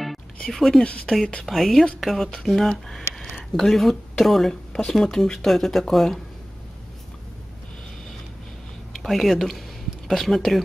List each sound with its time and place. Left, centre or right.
0.5 s speech: centre
8.9 s speech: centre